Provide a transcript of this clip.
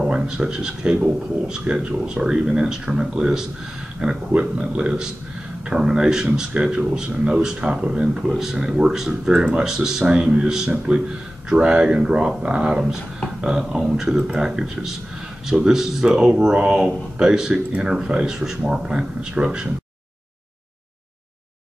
Such as cable pull schedules or even instrument lists and equipment lists, termination schedules, and those type of inputs. And it works very much the same. You just simply drag and drop the items onto the packages. So this is the overall basic interface for SmartPlant Construction.